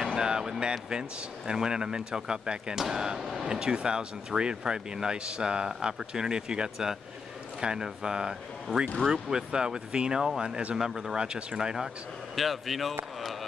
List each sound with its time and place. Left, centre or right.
0.1 s speech: centre
12.4 s speech: centre
13.2 s a sound: centre